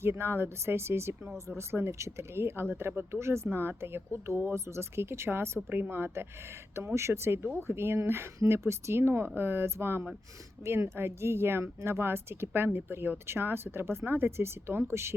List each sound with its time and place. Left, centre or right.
0.0 s speech: right